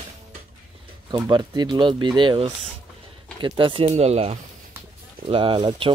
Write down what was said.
Compartir los videos. ¿Qué está haciendo la choma?